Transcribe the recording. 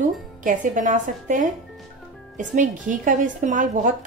कैसे बना सकते हैं। इसमें घी का भी इस्तेमाल बहुत